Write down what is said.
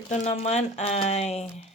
Ito naman ay